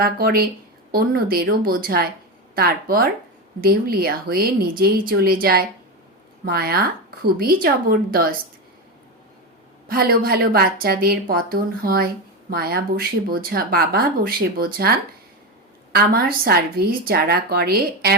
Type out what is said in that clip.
করে, অন্যদেরও বোঝায়, তারপর দেউলিয়া হয়ে নিজেই চলে যায়। মায়া খুবই জবরদস্ত। ভালো ভালো বাচ্চাদের পতন হয়। মায়া বসে বোঝা, বাবা বসে বোঝান, আমার সার্ভিস যারা করে।